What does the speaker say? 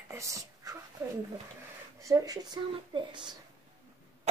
This strap over. So it should sound like this.